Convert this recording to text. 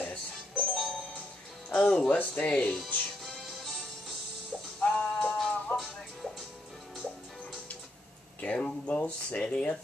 This. Oh, what stage? Gamble City.